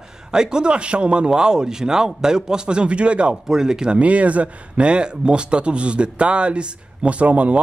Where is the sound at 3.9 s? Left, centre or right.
Right.